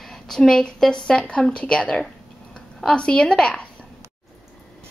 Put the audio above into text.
to make this scent come together. I'll see you in the bath.